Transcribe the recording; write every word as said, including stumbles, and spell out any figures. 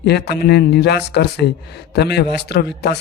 એ તમને નિરાશ કરશે. તમે વાસ્તવિકતા.